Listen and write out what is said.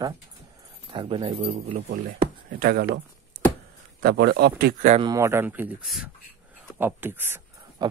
থাকবে না এই বইগুলো পড়লে। এটা গেল। তারপরে Optics and Modern Physics, optics।